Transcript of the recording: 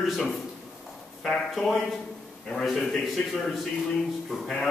Here's some factoids. Remember I said it takes 600 seedlings per pound.